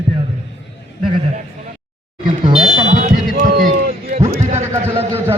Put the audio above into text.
হবে, দেখা যাক। কিন্তু একদম বুদ্ধিদীপ্ত কিক, বুদ্ধিটাকে কাজে লাগিয়ে।